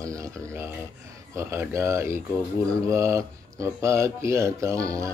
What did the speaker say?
Nakhla wa hadaiqa gulba wa fakihatan.